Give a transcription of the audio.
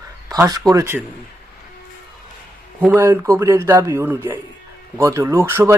ফাঁস করেছেন। হুমায়ুন কবিরের দাবি অনুযায়ী গত লোকসভা